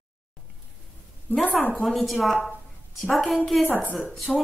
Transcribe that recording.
皆さんこんにちは。千葉県警察少